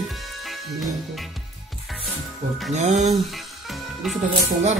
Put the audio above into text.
Ini untuk keyboardnya ini sudah saya bongkar.